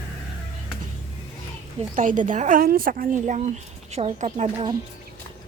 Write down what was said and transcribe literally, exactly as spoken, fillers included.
Dito tayo dadaan sa kanilang shortcut na daan.